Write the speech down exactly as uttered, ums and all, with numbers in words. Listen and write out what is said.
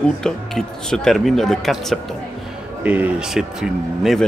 Août qui se termine le quatre septembre. Et c'est une événement.